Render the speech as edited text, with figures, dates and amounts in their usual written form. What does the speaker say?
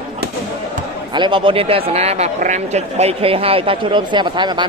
ឥឡូវបងប្អូនទស្សនាបាទ 5.3K ហើយតើជួយរួម share បន្ថែមឲ្យបាន។